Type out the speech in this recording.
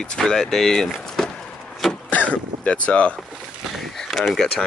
For that day, and that's I don't even got time.